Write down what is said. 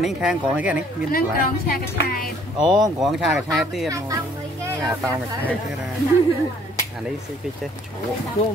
នេះខាងក្រងអីគេនេះមាន នឹងក្រងឆាកឆែត អូក្រងឆាកឆែតទៀតអាតោងកឆែតទៀតអានេះស៊ីគេចេះជ្រក់។